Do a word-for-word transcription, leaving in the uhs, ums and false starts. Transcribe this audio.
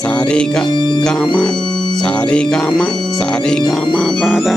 సారే గ గామ సారే గామ సారే గామ పద.